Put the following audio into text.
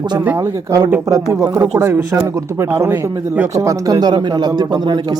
కాబట్టి ప్రతి ఒక్కరూ కూడా ఈ విషయాన్ని గుర్తుపెట్టుకొని ఈ యొక్క పథకం ద్వారా మీరు లబ్ధి పొందడానికి.